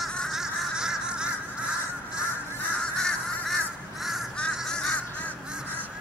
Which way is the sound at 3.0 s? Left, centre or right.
Centre.